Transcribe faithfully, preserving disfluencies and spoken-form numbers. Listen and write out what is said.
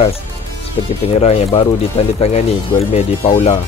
Seperti penyerang yang baru ditandatangani Guilherme de Paula.